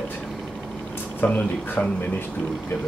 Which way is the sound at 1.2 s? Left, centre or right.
Left.